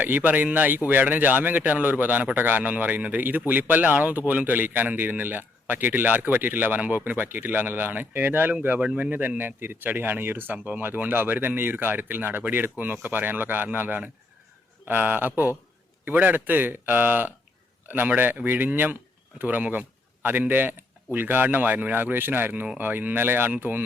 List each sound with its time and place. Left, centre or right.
0.0 s a man's voice: right